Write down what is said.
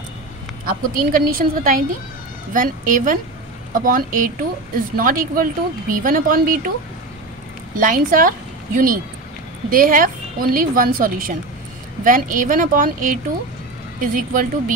आपको तीन conditions बताई थी। When a1 upon a2 is not equal to b1 upon b2, lines are unique, they have only one solution. When a1 upon a2 is equal to